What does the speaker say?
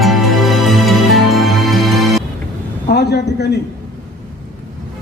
आज या ठिकाणी.